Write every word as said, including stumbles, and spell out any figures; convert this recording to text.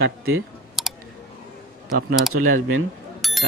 কাটতে। তো আপনারা চলে আসবেন।